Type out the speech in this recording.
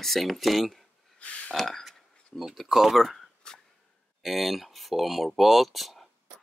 Same thing, remove the cover and 4 more bolts.